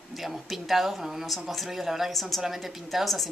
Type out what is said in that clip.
digamos, pintados, no son construidos, la verdad que son solamente pintados hace